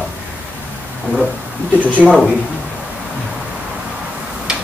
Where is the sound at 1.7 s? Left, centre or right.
Right.